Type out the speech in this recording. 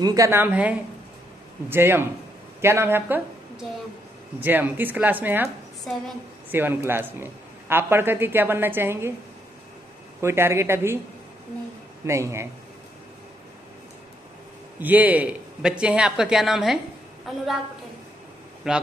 इनका नाम है जयम। क्या नाम है आपका? जयम। जयम। किस क्लास में है आप? 7। 7 क्लास में। आप पढ़ करके क्या बनना चाहेंगे? कोई टारगेट अभी नहीं। नहीं है। ये बच्चे हैं, आपका क्या नाम है? अनुराग पटेल। अनुराग।